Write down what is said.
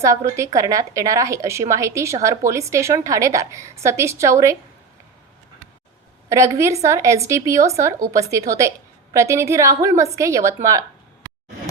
जागृती करण्यात येणार आहे, अशी माहिती शहर पोलीस स्टेशन ठाणेदार सतीश चौरे, रघुवीर sir, SDPO sir उपस्थित होते. प्रतिनिधी राहुल मस्के, यवतमाळ.